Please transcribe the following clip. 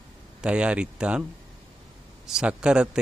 தயாரித்தான். சக்கரத்தை.